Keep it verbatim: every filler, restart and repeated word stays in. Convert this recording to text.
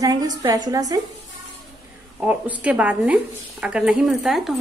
जाएंगे स्पैचुला से, और उसके बाद में अगर नहीं मिलता है तो।